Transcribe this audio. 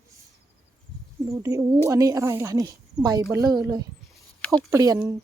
ดูดิอู้อันนี้อะไรล่ะนี่ ใบเบลเลอร์เลย เขาเปลี่ยน